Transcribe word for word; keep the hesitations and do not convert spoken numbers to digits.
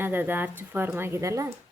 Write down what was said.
ಅದು arch form ಆಗಿದೆಲ್ಲ.